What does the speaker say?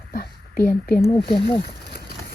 ไป เปลี่ยนมุม เปลี่ยนมุม